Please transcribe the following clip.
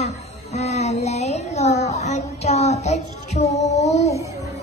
Lấy đồ ăn cho Tích Chu.